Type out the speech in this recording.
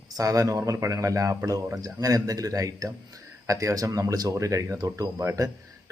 സാധാ normal പഴങ്ങളല്ല, apple, orange, അങ്ങനെ എന്തെങ്കിലും ഒരു ഐറ്റം അത്യാവശ്യം നമ്മൾ ചോറ് കഴിക്കുന്ന തൊട്ട് മുമ്പായിട്ട്.